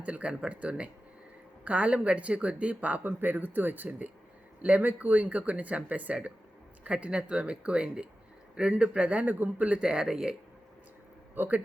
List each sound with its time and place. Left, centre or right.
0.0 s speech: right
3.0 s speech: right
9.8 s speech: centre
11.3 s speech: right